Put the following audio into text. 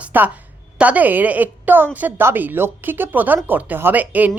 তাদের একটা অংশের দাবি লক্ষ্মীকে প্রদান করতে হবে। এ।